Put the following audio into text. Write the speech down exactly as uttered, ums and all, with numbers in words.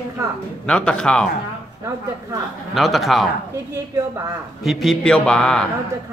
နောက်တစ်ခေါက် နောက်တစ်ခေါက် နောက်တစ်ခေါက် ဖြည်းဖြည်းပြောပါ ဖြည်းဖြည်းပြောပါ နောက်တစ်